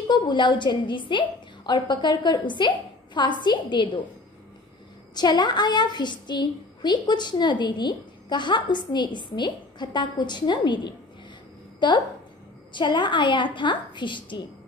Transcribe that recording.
को बुलाओ जल्दी से और पकड़कर उसे फांसी दे दो। चला आया भिश्ती, हुई कुछ न देरी, कहा उसने इसमें खता कुछ न मेरी। तब चला आया था भिश्ती।